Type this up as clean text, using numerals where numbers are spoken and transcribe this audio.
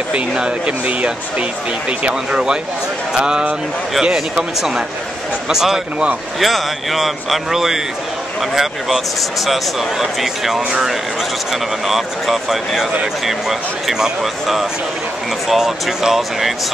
Been giving the vCalendar away. Yes. Yeah, any comments on that? It must have taken a while. Yeah, you know, I'm happy about the success of vCalendar. It was just kind of an off-the-cuff idea that I came up with in the fall of 2008.